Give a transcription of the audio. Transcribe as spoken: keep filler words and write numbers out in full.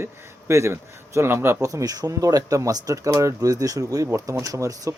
পেয়ে যাবেন। চলুন, আমরা প্রথমে সুন্দর একটা মাস্টার্ড কালারের ড্রেস দিয়ে শুরু করি। বর্তমান সময়ের।